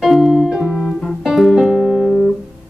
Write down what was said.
(no speech)